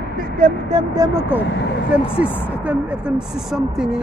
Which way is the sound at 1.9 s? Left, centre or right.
Centre.